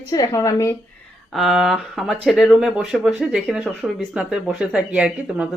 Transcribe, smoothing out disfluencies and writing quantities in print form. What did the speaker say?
এখন আমি আমার ছেলের রুমে বসে বসে, যেখানে সবসময় বিছনাতে বসে থাকি আর কি, তোমরা তো।